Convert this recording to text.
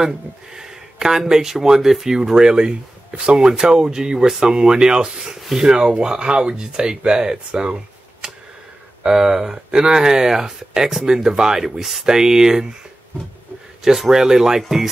Kind of makes you wonder if you'd really, if someone told you you were someone else, you know, how would you take that? So, then I have X-Men Divided We Stand. Just really like these.